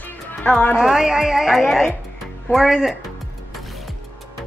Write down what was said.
Oh, Ay, ay, ay, ay, ay. Where is it?